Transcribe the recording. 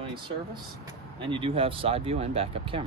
Any service, and you do have side view and backup camera.